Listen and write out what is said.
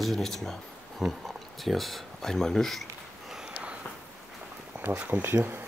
Ist hier nichts mehr. Hier ist einmal nichts. Und was kommt hier?